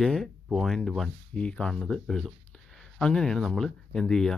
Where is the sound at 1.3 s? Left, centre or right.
Centre.